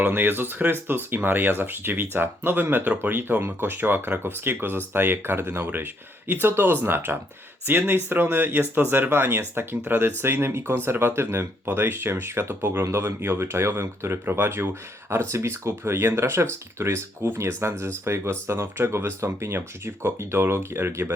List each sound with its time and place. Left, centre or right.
0.0 s speech: right